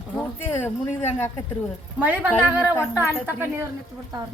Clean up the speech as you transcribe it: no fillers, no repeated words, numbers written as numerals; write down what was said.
ಪೂರ್ತಿ ಮುನಿದಂಗೆ ಆಕತ್ರಿ. ಮಳಿ ಬಂದಾಗ ಒಟ್ಟ ಅಲ್ಲಿ ತಕ ನೀರು ನಿಂತು ಬಿಡ್ತಾವ್ರಿ.